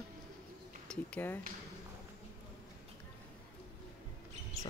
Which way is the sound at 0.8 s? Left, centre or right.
Centre.